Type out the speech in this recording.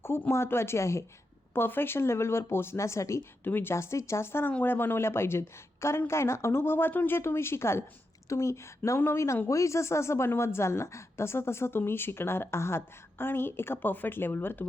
खूप महत्त्वाची आहे. परफेक्शन लेवलवर पोचण्यासाठी तुम्ही जास्तीत जास्त रांगोळ्या बनवल्या पाहिजेत. कारण काय ना, अनुभवातून जे तुम्ही शिकाल, तुम्ही नवनवीन रांगोळी जसं असं बनवत जाल ना, तसं तसं तुम्ही शिकणार आहात आणि एका परफेक्ट लेवलवर तुम्ही.